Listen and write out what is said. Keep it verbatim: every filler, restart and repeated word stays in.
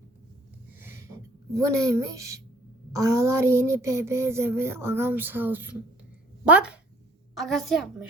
Bu neymiş? Aralar yeni P P Z B agam sağ olsun. Bak, agası yapmış.